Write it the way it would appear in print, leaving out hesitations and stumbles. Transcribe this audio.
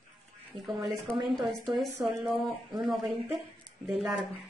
Y como les comento, esto es solo 1.20 de largo.